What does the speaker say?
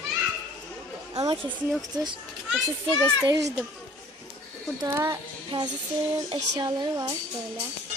Ama kesin yoktur. Yoksa size gösterirdim. Burada prenseslerin eşyaları var böyle.